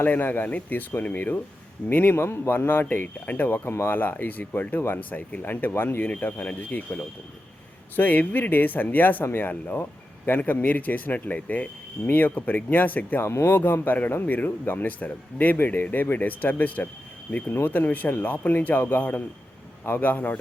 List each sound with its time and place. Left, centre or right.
0.0 s speech: left
2.1 s a man's voice: left
3.2 s speech: left
3.7 s speech: left
3.9 s speech: left
6.0 s a man's voice: left
13.2 s speech: left